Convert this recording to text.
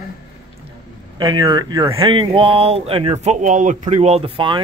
And your hanging wall and your footwall look pretty well defined.